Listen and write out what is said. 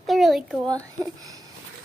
They're really cool.